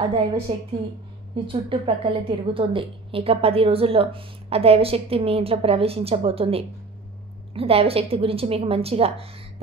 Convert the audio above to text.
ఆ దైవశక్తి ఈ చుట్టుప్రక్కలే తిరుగుతుంది. ఇక 10 రోజుల్లో ఆ దైవశక్తి మీ ఇంట్లో ప్రవేశించబోతుంది. దైవశక్తి గురించి మీకు మంచిగా.